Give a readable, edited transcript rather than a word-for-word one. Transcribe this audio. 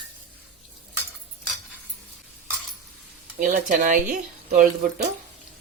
ಎಲ್ಲ ಚೆನ್ನಾಗಿ ತೊಳೆದ್ಬಿಟ್ಟು.